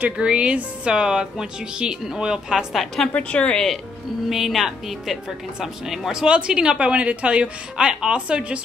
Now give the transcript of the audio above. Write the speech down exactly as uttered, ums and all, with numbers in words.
Degrees, so once you heat an oil past that temperature, it may not be fit for consumption anymore. So while it's heating up, I wanted to tell you, I also just